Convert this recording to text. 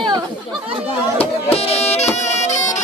(no speech)